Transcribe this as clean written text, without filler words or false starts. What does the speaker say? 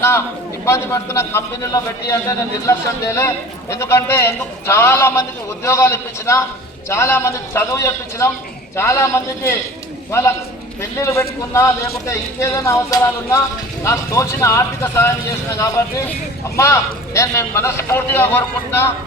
ఇబ్బంది పడుతున్న కంపెనీలో పెట్టి అంటే నేను నిర్లక్ష్యం చేయలే. ఎందుకంటే చాలా మందికి ఉద్యోగాలు ఇప్పించిన, చాలా మందికి చదువు చెప్పించినాం, చాలా మందికి వాళ్ళ పెళ్ళిళ్ళు పెట్టుకున్నా లేకుంటే ఇంకేదైనా అవసరాలు ఉన్నా నాకు తోచిన ఆర్థిక సాయం చేసిన. కాబట్టి అమ్మా, మేము మనస్ఫూర్తిగా కోరుకుంటున్నా.